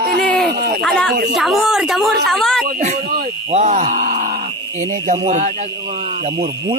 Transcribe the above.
Ini ada jamur, jamur sahabat. Wah, ini jamur, jamur.